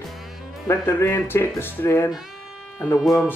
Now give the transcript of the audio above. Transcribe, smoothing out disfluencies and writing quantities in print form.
Let the rain take the strain and the worms